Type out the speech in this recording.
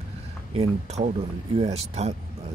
In total, U.S.